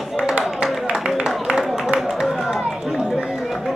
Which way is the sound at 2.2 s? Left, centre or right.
Centre.